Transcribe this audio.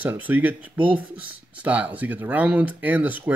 Setup. So you get both styles. You get the round ones and the square.